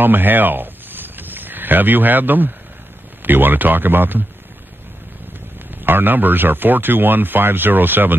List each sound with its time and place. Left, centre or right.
0.0 s a sound: right
3.3 s speech: right
5.9 s speech: right